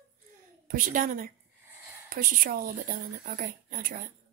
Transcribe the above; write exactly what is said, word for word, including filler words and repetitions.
Push it down in there. Push the straw a little bit down in there. Okay, now try it.